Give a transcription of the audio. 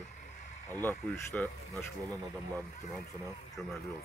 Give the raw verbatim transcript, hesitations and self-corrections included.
Allah bu işdə məşğul olan adamların bütün hamısına köməklik olsun.